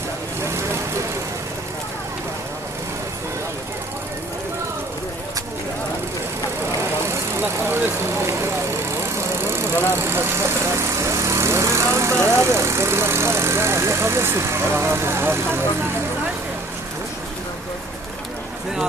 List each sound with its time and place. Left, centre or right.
0.4 s vehicle: right
7.1 s vehicle: right